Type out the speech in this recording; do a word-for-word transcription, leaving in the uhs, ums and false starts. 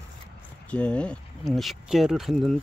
이제 식재를 했는데.